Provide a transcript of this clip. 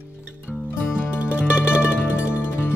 (no speech)